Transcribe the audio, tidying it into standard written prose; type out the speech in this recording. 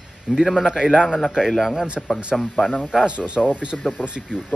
Hindi naman na kailangan na kailangan sa pagsampa ng kaso sa Office of the Prosecutor.